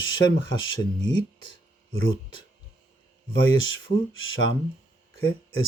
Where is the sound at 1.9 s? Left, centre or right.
Left.